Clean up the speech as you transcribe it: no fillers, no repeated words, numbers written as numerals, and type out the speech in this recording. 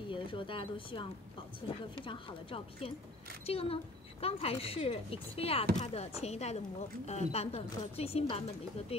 节的时候，大家都希望保存一个非常好的照片。这个呢，刚才是 Xperia 它的前一代的版本和最新版本的一个对。